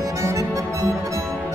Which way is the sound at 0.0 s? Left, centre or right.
Right.